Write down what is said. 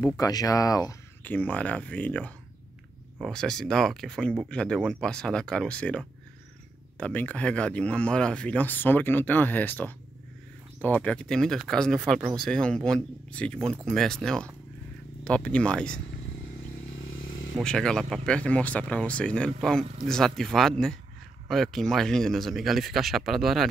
Bucajá, ó. Que maravilha, ó. Ó, CSDA, ó, que foi já deu ano passado a caroceira, ó. Tá bem carregadinho, uma maravilha, uma sombra que não tem uma resta, ó. Top, aqui tem muitas casas, né? Eu falo pra vocês, é um bom sítio, bom de comércio, né, ó. Top demais. Vou chegar lá pra perto e mostrar pra vocês, né? Ele tá desativado, né? Olha que imagem linda, meus amigos. Ali fica a Chapada do Arari.